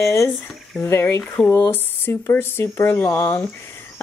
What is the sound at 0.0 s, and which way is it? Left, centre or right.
Speech, left.